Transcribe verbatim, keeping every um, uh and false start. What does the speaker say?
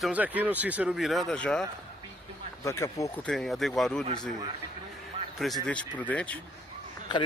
Estamos aqui no Cícero Miranda já. Daqui a pouco tem A D Guarulhos e Presidente Prudente.